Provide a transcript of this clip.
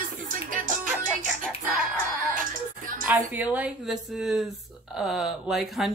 I feel like this is like